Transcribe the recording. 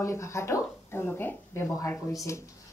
ভাষাটো তেওঁলোকে ব্যৱহাৰ কৰিছিল।